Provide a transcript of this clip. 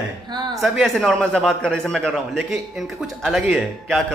हाँ। सभी ऐसे नॉर्मल सा बात कर रहे हैं जैसे मैं कर रहा हूँ, लेकिन इनका कुछ अलग ही है। क्या कर।